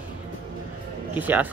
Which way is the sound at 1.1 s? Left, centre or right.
Centre.